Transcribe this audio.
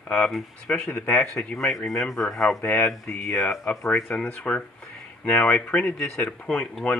Especially the backside, you might remember how bad the uprights on this were. Now, I printed this at a 0.1